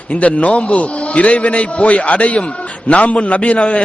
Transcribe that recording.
இந்த நோன்பு இறைவனை போய் அடையும். நாமும் நபி.